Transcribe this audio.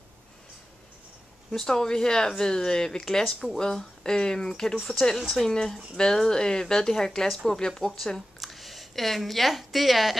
Nu står vi her ved glasburet. Kan du fortælle, Trine, hvad det her glasbur bliver brugt til? Ja, det er